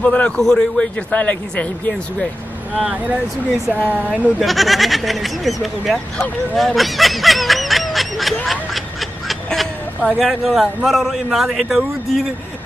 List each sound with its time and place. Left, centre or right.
0.0 s a man's voice: centre
1.1 s speech: centre
3.8 s speech: centre
4.4 s a man's voice: centre
6.5 s snicker: centre
9.3 s a sound: centre
10.0 s a man's voice: centre